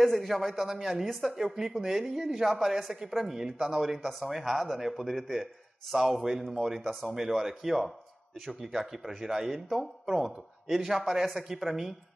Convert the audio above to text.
Ele já vai estar na minha lista, eu clico nele e ele já aparece aqui para mim. Ele está na orientação errada, né? Eu poderia ter salvo ele numa orientação melhor aqui, ó. Deixa eu clicar aqui para girar ele. Então, pronto. Ele já aparece aqui para mim.